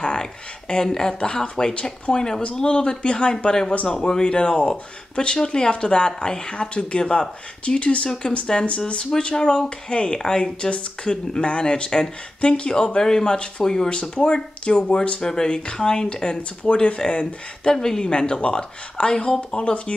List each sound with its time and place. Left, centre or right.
0.0 s a sound: left
0.8 s speech: centre
1.2 s speech: left
3.4 s speech: left
3.7 s a man's voice: left
4.1 s speech: left
12.8 s speech: centre
13.8 s speech: left
15.1 s speech: centre
15.4 s speech: left
16.7 s speech: left
17.8 s speech: centre
18.4 s speech: left
19.5 s speech: left